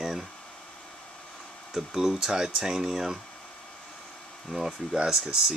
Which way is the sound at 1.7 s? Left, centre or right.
Centre.